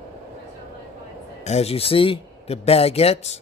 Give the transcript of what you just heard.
As you see, the baguettes.